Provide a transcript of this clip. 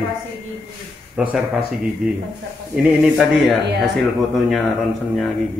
Konservasi gigi. Ini tadi ya hasil fotonya ronsennya gigi.